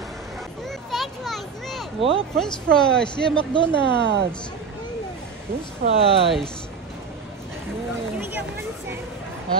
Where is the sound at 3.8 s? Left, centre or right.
Right.